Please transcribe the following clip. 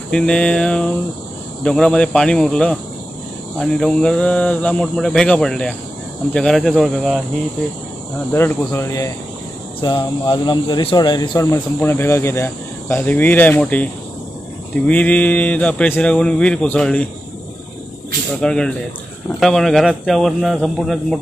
तिने डोंगरामध्ये पाणी मुरलं आणि डोंगराला मोठमोठ्या भेगा पडल्या. आमच्या घराच्या जवळ भेगा, ही ते दरड कोसळली आहे. अजून आमचं रिसॉर्ट आहे, रिसॉर्टमध्ये संपूर्ण भेगा गेल्या. खाली विहीर आहे मोठी, ती विहिरीला प्रेशर येऊन विहीर कोसळली. हे प्रकार घडले आहेत. त्यामुळे घराच्या वरनं संपूर्ण.